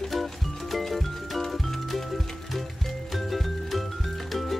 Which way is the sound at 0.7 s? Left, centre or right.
Centre.